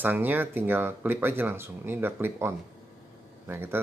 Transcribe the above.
Pasangnya tinggal klip aja langsung. Ini udah clip on. Nah, kita